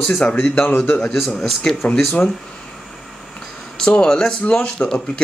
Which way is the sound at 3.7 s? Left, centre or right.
Centre.